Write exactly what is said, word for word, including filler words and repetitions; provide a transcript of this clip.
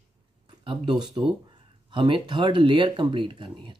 अब दोस्तों हमें third layer complete करनी है।